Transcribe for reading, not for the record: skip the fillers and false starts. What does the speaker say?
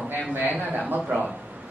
Em bé nó đã mất rồi.